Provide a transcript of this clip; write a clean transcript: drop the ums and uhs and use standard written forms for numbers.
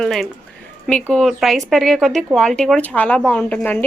9. మీకు ప్రైస్ పెరిగే కొద్దీ క్వాలిటీ కూడా చాలా బాగుంటుందండి.